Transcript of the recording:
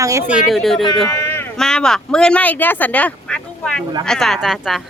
น้อง FC ดูดูดูดูมาบ่มื้ออื่นมาอีกเด้อสันเด้อ มาทุกวัน อาจ้าจ้าจ้า